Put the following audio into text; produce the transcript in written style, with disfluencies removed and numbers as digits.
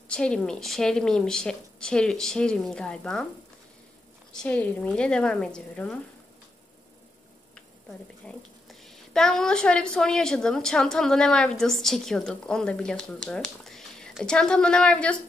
Cherry mi? Cherry mi? Cherry mi galiba. Cherry Mi ile devam ediyorum. Böyle bir renk. Ben buna şöyle bir sorun yaşadım. Çantamda ne var videosu çekiyorduk. Onu da biliyorsunuzdur. Çantamda ne var videosu.